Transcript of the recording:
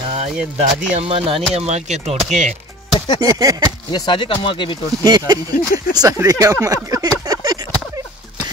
ये दादी अम्मा नानी अम्मा के टोटके। ये सादिक अम्मा के भी टोटके। सादिक अम्मा के।